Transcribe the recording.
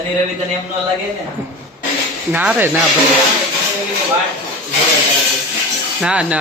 શનિ રવિ તને એમ ન લાગે ને? ના રે ના ભાઈ. શનિ રવિની વાટ જોવે તારે પછી. ના ના.